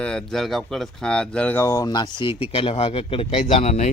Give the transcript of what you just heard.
जळगावकडंच जळगाव, नाशिक तिकडल्या भागाकडे काही जाणार नाही.